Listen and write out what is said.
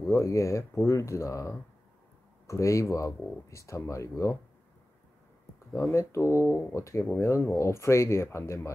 이게 bold나 brave하고 비슷한 말이고요. 그 다음에 또 어떻게 보면 뭐 afraid의 반대말.